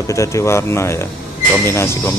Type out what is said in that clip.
Beda di warna ya, kombinasi.